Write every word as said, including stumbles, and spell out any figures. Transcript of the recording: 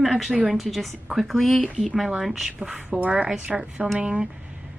I'm actually going to just quickly eat my lunch before I start filming.